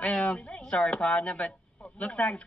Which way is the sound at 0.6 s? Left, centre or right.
Left.